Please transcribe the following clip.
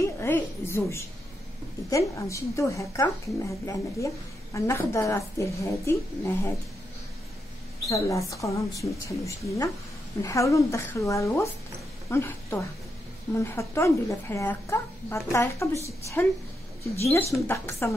غير زوج. إذا غنشدو هكا كما هاد العملية، غناخذ الراس ديال هادي مع هادي نلاصقوهم باش ما يتحلوش لينا، ونحاولوا ندخلوها الوسط ونحطوها نديروها بحال هكا بهاد الطريقة باش تتحل، تجيناش مدقصه.